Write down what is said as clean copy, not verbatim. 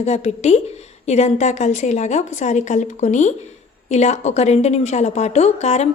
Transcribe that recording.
పెట్టి ఇదంతా కలిసేలాగా ఒకసారి కలుపుకొని ఇలా ఒక 2 నిమిషాల పాటు కారం.